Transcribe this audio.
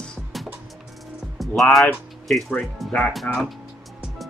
Livecasebreak.com.